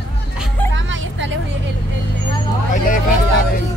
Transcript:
Cama, y está lejos el. Ahí está de frente, está.